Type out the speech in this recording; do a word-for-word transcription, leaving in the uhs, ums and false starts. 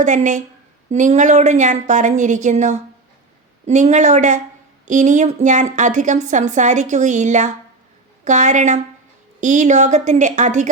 തന്നെ നിങ്ങളോട് ഞാൻ പറഞ്ഞിരിക്കുന്നു. നിങ്ങളോട് ഇനിയും ഞാൻ അധികം സംസാരിക്കുകയില്ല. കാരണം ഈ ലോകത്തിന്റെ അധികാ.